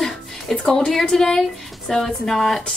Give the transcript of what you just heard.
It's cold here today, so it's not